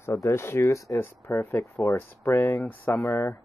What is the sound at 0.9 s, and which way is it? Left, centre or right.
Speech, left.